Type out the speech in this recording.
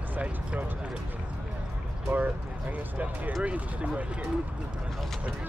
Decide to throw it to the ridge. Or I'm going to step here. Very interesting. Right here.